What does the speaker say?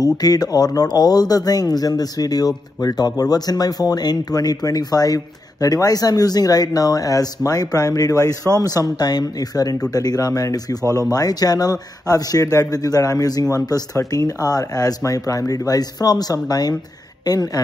Rooted or not, all the things in this video. We'll talk about what's in my phone in 2025. The device I'm using right now as my primary device from some time. If you are into Telegram and if you follow my channel, I've shared that with you that I'm using OnePlus 13R as my primary device from some time in.